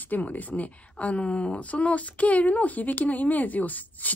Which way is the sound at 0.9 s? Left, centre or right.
Left.